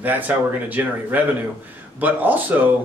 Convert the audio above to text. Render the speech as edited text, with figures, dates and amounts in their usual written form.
That's how we're going to generate revenue. But also,